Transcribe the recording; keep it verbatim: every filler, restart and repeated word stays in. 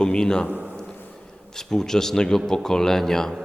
Wspomina współczesnego pokolenia.